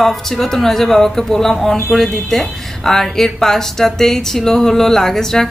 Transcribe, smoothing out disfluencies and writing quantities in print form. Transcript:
Of ছিল, তো নুরাইজের বাবাকে বললাম অন করে দিতে। আর এর পাশটাতেই ছিল হলো লাগেজ রাখা।